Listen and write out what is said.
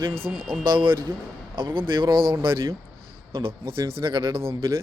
മുസ്ലിംസും ഉണ്ടാവുമായിരിക്കും, അവർക്കും തീവ്രവാദം ഉണ്ടായിരിക്കും. ഉണ്ടോ മുസ്ലിംസിന്റെ കടയുടെ മുമ്പിൽ.